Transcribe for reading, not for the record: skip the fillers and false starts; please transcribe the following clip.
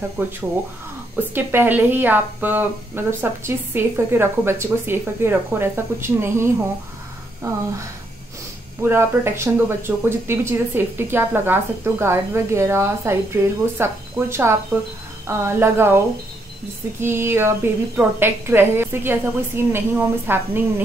कुछ हो उसके पहले ही आप मतलब सब चीज़ सेफ करके रखो, बच्चे को सेफ करके रखो और ऐसा कुछ नहीं हो। पूरा प्रोटेक्शन दो बच्चों को, जितनी भी चीज़ें सेफ्टी की आप लगा सकते हो, गार्ड वगैरह, साइड रेल, वो सब कुछ आप लगाओ जिससे कि बेबी प्रोटेक्ट रहे, जिससे कि ऐसा कोई सीन नहीं हो, मिस हैपनिंग।